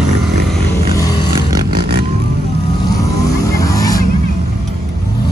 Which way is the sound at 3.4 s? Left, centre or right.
Centre.